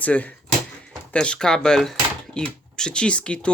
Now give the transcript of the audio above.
Też kabel i przyciski tu.